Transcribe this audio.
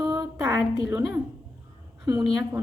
তার দিল না। মুনিয়া।